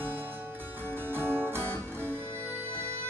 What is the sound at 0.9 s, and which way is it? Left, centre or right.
Music, right.